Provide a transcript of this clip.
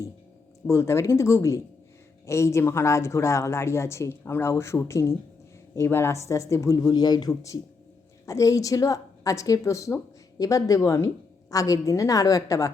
বলতে পারি, কিন্তু গুগলি। এই যে মহারাজ ঘোড়া দাঁড়িয়ে আছে, আমরা অবশ্য উঠিনি, এইবার আস্তে আস্তে ভুলভুলিয়ায় ঢুকছি। আচ্ছা, এই ছিল আজকের প্রশ্ন। এবার দেবো আমি আগের দিনে না আরও একটা বাক্য।